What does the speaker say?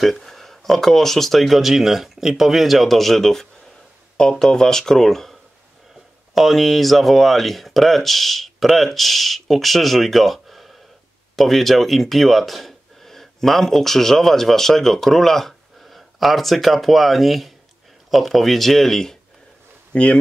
Około 6 godziny i powiedział do Żydów: oto wasz król. Oni zawołali: precz, precz, ukrzyżuj go. Powiedział im Piłat: mam ukrzyżować waszego króla? Arcykapłani odpowiedzieli: nie.